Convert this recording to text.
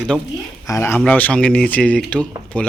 একদম। আর আমরাও সঙ্গে নিয়েছি একটু পোলাও।